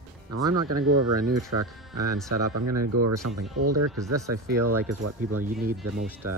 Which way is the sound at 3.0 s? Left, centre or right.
Right.